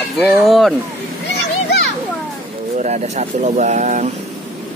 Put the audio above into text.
Babon. Lur, ada satu lubang.